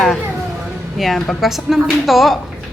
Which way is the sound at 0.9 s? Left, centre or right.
Centre.